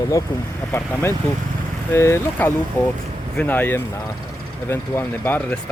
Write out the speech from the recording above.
Lokum apartamentu, lokalu pod wynajem na ewentualny bar, restaurację.